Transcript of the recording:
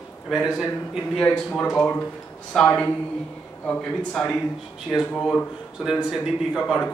Whereas in India, it's more about sari, okay, which sari she has wore. So they will say Deepika.